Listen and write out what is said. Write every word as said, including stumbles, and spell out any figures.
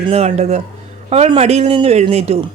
കണ്ടത്. അവൾ മടിയിൽ നിന്നും എഴുന്നേറ്റു.